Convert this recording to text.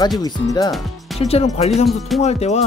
가지고 있습니다. 실제로는 관리사무소 통화할 때와